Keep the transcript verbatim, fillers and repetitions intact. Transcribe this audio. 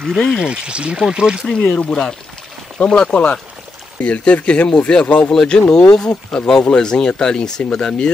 Vira aí, gente. Ele encontrou de primeiro o buraco. Vamos lá colar. E ele teve que remover a válvula de novo. A válvulazinha tá ali em cima da mesa.